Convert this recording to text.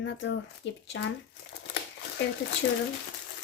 Noodle yapacağım. Evet, açıyorum.